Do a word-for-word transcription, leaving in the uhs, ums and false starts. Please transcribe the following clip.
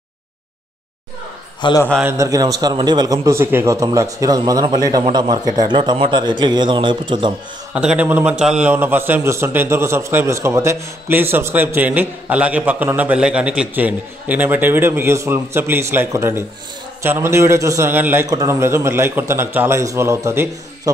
Hello hi అందరికీ నమస్కారం అండి. Welcome to C K Gowtham Vlogs. ఈరోజు మదనపల్లి టమోటా మార్కెట్ యార్డ్లో టమోటా రేట్లు ఏ విధంగా ఉన్నాయో చూద్దాం. అందుకంటే ముందు మన ఛానల్లో ఉన్న ఫస్ట్ టైం చూస్తుంటే ఇంతవరకు సబ్స్క్రైబ్ చేసుకోకపోతే ప్లీజ్ సబ్స్క్రైబ్ చేయండి. అలాగే పక్కనున్న బెల్ ఐకాన్ని క్లిక్ చేయండి. ఇక నేను పెట్టే వీడియో మీకు యూస్ఫుల్ ఉంటే ప్లీజ్ లైక్ కొట్టండి. చాలా మంది వీడియో చూస్తున్నారు కానీ లైక్ కొట్టడం లేదు. మీరు లైక్ కొడితే నాకు చాలా యూస్ఫుల్ అవుతుంది. సో.